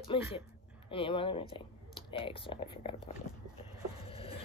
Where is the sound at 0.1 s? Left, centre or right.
Centre.